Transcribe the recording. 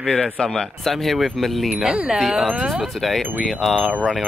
Be there somewhere. So I'm here with Melina, the artist for today. We are running